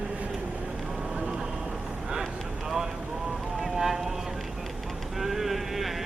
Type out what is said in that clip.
Пресвятая Богородице, спаси.